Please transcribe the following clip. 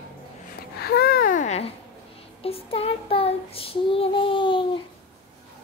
Huh. Is that bow cheating?